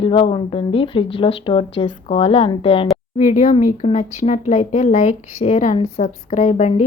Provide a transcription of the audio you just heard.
నిల్వ ఉంటుంది. ఫ్రిడ్జ్లో స్టోర్ చేసుకోవాలి, అంతే అండి. వీడియో మీకు నచ్చినట్లయితే like, share and subscribe అండి.